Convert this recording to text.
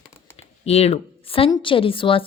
7. ಸಂಚರಿಸುವ.